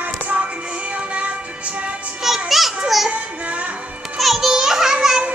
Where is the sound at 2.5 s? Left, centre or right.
Centre.